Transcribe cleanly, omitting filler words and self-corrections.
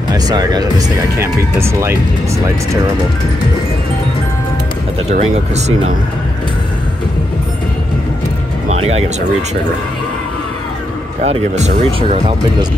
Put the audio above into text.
I'm sorry guys, I just think I can't beat this light. This light's terrible. At the Durango Casino. Come on, you gotta give us a retrigger. Gotta give us a retrigger with how big this